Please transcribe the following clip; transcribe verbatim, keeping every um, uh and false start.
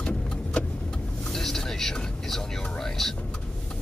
Destination is on your right.